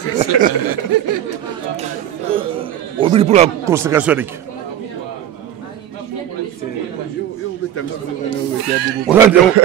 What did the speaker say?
Obili pour la consécration diki.